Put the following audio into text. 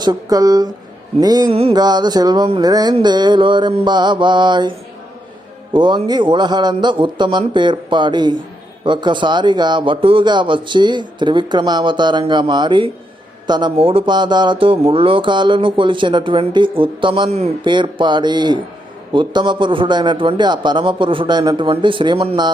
సుక్కల్ నీంగాద సెల్వం నిరైందేలోరెంబాబాయ్. ఓంగి ఉలహళంద ఉత్తమన్ పేర్పాడి. ఒక్కసారిగా వటువుగా వచ్చి త్రివిక్రమావతారంగా మారి తన మూడు పాదాలతో ముల్లోకాలను కొలిచినటువంటి ఉత్తమన్ పేర్పాడి, ఉత్తమ పురుషుడైనటువంటి ఆ పరమ పురుషుడైనటువంటి.